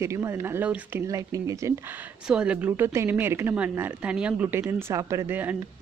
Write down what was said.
தெரியும், அது நல்ல ஒரு skin lightning agent. So அதில் குளூட்டோத்தைனுமே இருக்குது. நம்ம தனியாக குளூட்டோத்தைன் சாப்பிட்றது அண்ட்.